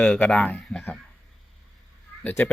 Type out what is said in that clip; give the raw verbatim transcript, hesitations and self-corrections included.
ก็ได้นะครับ เดี๋ยวจะ